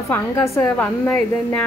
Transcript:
Fungus വന്ന് ഇതിനെ.